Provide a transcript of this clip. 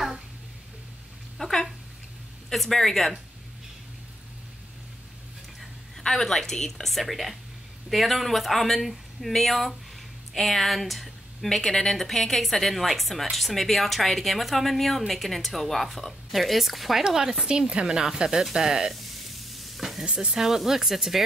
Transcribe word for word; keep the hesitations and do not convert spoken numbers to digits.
Okay. It's very good. I would like to eat this every day. The other one with almond meal and making it into pancakes, I didn't like so much. So maybe I'll try it again with almond meal and make it into a waffle. There is quite a lot of steam coming off of it, but this is how it looks. It's very